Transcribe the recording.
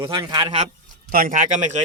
ดูท่อนคลัตช์ครับ ท่อนคลัตช์ก็ไม่เคย